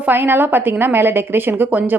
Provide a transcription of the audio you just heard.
ஃபைனலாக பார்த்தீங்கன்னா மேலே டெக்கரேஷனுக்கு கொஞ்சம்.